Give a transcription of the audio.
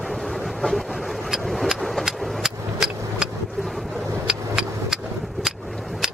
(no speech)